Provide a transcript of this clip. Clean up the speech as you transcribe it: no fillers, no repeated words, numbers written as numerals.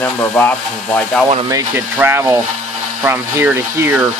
Number of options, like I want to make it travel from here to here.